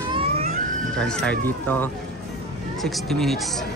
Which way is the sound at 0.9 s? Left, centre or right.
Centre.